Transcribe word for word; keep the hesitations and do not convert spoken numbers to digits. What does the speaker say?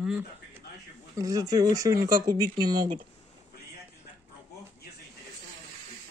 Его еще никак убить не могут.